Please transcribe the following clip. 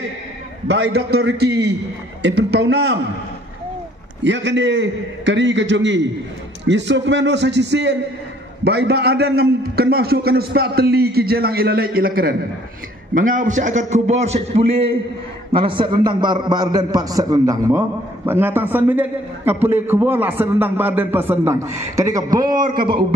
Ba i Doctor Ricky in pynpawnam ïa kane ka ri ka jong ngi. Ngi sngewkmen ruh sa shisien ba i Bah Ardent ngam kynmaw shuh katno spah tylli ki jingïalang i la leit i la kren. Ma nga ba shah kat khubor shah pule, nga la set ryndang, Bah Ardent pat set ryndang mo. Ba nga tang 5 minit nga pule khubor la set ryndang, Bah Ardent pat set ryndang. Ka dei ka bor kaba U